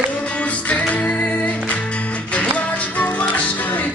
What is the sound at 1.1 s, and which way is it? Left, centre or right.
Singing, left.